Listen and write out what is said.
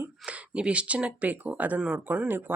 ನೀವು ಎಷ್ಟು ಜನಕ್ಕೆ ಬೇಕು ಅದನ್ನು ನೋಡಿಕೊಂಡು ನೀವು.